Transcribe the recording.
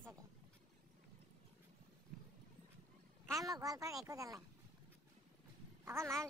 কাৰণ মোৰ গোৱালপাৰাত একো দল নাই, অকল মানুহ।